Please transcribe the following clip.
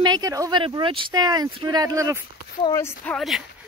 Make it over the bridge there and through that little forest part.